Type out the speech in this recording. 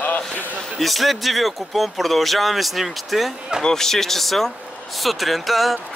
И след дивия купон продължаваме снимките в 6 часа сутринта.